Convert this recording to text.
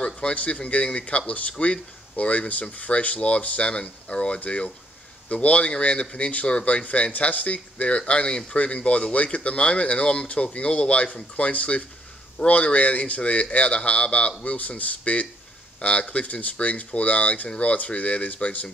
At Queenscliff and getting a couple of squid or even some fresh live salmon are ideal. The whiting around the peninsula have been fantastic. They're only improving by the week at the moment, and I'm talking all the way from Queenscliff right around into the outer harbour, Wilson Spit, Clifton Springs, Port Arlington, right through there. There's been some